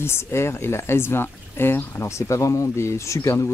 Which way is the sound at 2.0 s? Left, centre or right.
Left.